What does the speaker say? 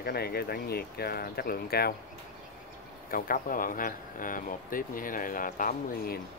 Cái này cái tản nhiệt chất lượng cao, cao cấp các bạn ha. Một tiếp như thế này là 80.000.